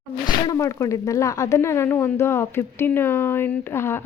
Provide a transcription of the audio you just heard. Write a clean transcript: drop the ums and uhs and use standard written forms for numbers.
ಮಿಶ್ರಣ ಮಾಡ್ಕೊಂಡಿದ್ನಲ್ಲ, ಅದನ್ನು ನಾನು ಒಂದು 15.